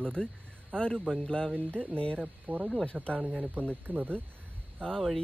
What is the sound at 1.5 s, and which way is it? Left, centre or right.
Speech, right.